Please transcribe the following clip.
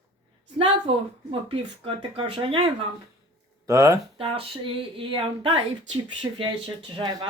Znowu mu piwko, tylko że nie mam. Tak? Dasz i on da i ci przywiezie drzewa.